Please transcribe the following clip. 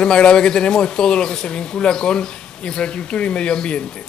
Problema grave que tenemos es todo lo que se vincula con infraestructura y medio ambiente.